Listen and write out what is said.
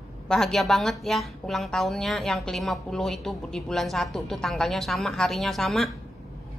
Bahagia banget ya ulang tahunnya yang ke-50 itu di bulan 1 tuh tanggalnya sama, harinya sama.